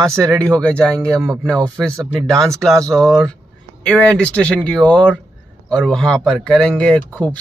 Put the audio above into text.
से रेडी होकर जाएंगे हम अपने ऑफिस, अपनी डांस क्लास और इवेंट स्टेशन की ओर, और वहाँ पर करेंगे खूब।